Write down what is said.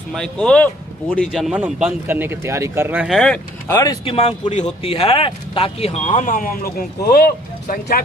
मई को पूरी जनमन बंद करने की तैयारी कर रहे हैं। अगर इसकी मांग पूरी होती है ताकि हम लोगों को संख्या।